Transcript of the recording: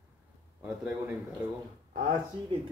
Ahora traigo un encargo. Ah, sí, ¿de qué?